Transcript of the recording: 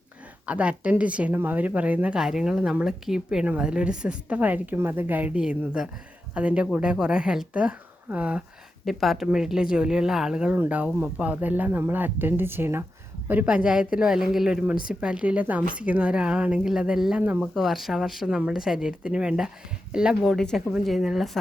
അത് അറ്റൻഡ് ചെയ്യണം. അവർ പറയുന്ന കാര്യങ്ങൾ നമ്മൾ കീപ്പ് ചെയ്യണം. അതിലൊരു സിസ്റ്ററായിരിക്കും അത് ഗൈഡ് ചെയ്യുന്നത്. അതിൻ്റെ കൂടെ കുറേ ഹെൽത്ത് ഡിപ്പാർട്ട്മെൻറ്റിൽ ജോലിയുള്ള ആളുകളുണ്ടാവും. അപ്പോൾ അതെല്ലാം നമ്മൾ അറ്റൻഡ് ചെയ്യണം. ഒരു പഞ്ചായത്തിലോ അല്ലെങ്കിൽ ഒരു മുനിസിപ്പാലിറ്റിയിലോ താമസിക്കുന്ന ഒരാളാണെങ്കിൽ അതെല്ലാം നമുക്ക് വർഷാവർഷം നമ്മുടെ ശരീരത്തിന് വേണ്ട എല്ലാ ബോഡി ചെക്കപ്പും ചെയ്യുന്നതിനുള്ള.